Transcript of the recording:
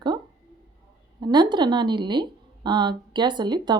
ನಂತರ ನಾನಿಲ್ಲಿ ಗ್ಯಾಸಲ್ಲಿ.